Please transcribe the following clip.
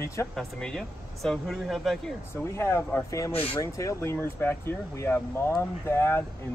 Meet you. Nice to meet you. So who do we have back here? So we have our family of ringtailed lemurs back here. We have mom, dad, and